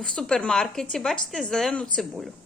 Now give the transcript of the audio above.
В супермаркеті, бачите, зелену цибулю.